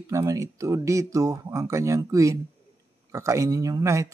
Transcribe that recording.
Naman ito dito, ang kanyang queen. Kakainin yung knight.